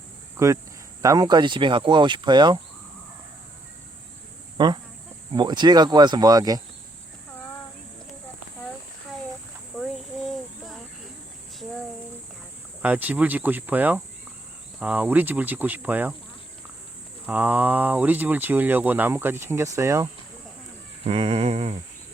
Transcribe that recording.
그 나무까지 집에 갖고 가고 싶어요? 어? 뭐 집에 갖고 가서 뭐 하게? 우리 집에 지운다고. 아, 집을 짓고 싶어요? 아, 우리 집을 짓고 싶어요? 아, 우리 집을 지으려고 나무까지 챙겼어요? 음.